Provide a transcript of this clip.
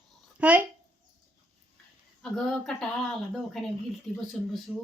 होय. अगं, कटाळा आला, दवाखान्यात गेलती बसून बसून.